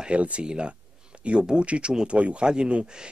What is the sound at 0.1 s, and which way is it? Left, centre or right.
Speech, right.